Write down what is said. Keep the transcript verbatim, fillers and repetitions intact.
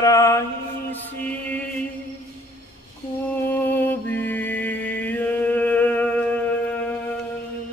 Isi kubie.